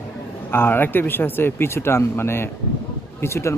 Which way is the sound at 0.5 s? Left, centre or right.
Left.